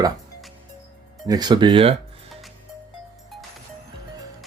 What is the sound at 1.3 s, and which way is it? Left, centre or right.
Speech, centre.